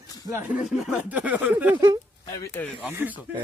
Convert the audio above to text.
On করছো?